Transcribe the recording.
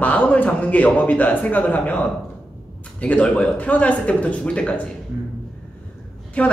마음을 잡는 게 영업이다 생각을 하면 되게 넓어요. 태어났을 때부터 죽을 때까지.